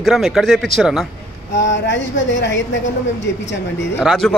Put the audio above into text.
విగ్రహం ఎక్కడ చేయించారన్న? రాజేష్ భాయ్ దగ్గర హయత్ నగర్లో మేము చేయించామండి. ఇది రాజు.